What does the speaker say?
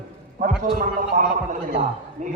పర్చూరు మండలం, బాపట్ల జిల్లా. మీ.